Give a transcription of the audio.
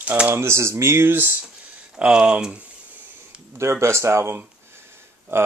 This is Muse, their best album.